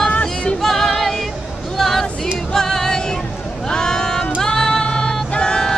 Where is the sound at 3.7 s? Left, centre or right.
Centre.